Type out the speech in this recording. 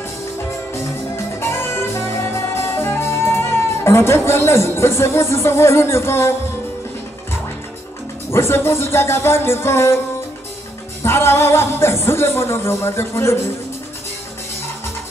Ọ̀rọ̀ tó gbẹ́ lẹ́yìn kò ṣe fún sí Sanwó-Olú nìkan o, kò ṣe fún sí Jagaban nìkan o, tara wa wà ń bẹ̀ sílẹ̀ mọ́nà mi ò máa dẹ́kun lómi.